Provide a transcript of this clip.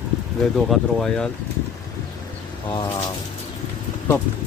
Les dorades royales. واو top.